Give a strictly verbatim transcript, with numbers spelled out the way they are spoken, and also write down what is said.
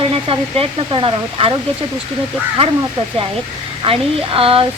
करण्याचा आम्ही प्रयत्न करणार आहोत. आरोग्याच्या दृष्टीने ते फार महत्त्वाचे आहेत आणि अ,